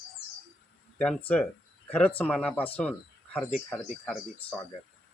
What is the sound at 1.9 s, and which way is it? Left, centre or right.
Speech, centre.